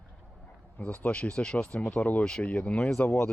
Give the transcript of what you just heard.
За 166 мотор лучше їде. Ну і заводить.